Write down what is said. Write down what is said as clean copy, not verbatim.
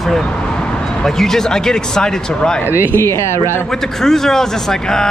Like you just, I get excited to ride. Yeah, right. With the cruiser, I was just like,